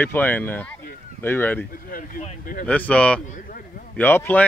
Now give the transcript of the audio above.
They playing now. They ready. That's all. Y'all playing.